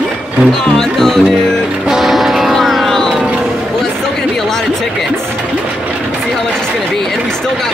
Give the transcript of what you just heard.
Oh no, dude. Wow. Well, that's still gonna be a lot of tickets. Let's see how much it's gonna be. And we still got